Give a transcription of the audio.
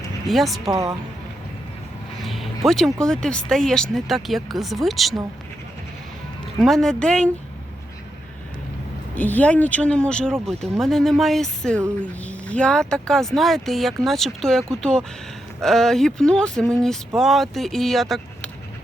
Я спала. Потім, коли ти встаєш не так, як звично, в мене день, я нічого не можу робити, в мене немає сил. Я така, знаєте, як начебто як ото гіпноз, і мені спати, і я так.